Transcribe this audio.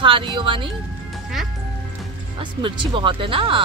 खा रही हो वानी? हाँ? बस मिर्ची बहुत है ना।